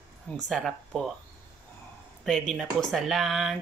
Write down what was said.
Ang sarap po. Ready na po sa lunch.